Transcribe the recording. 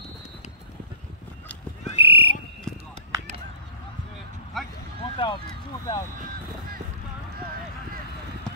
1,000, 2,000.